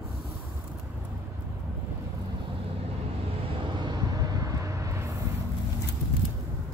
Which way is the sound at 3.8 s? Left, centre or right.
Right.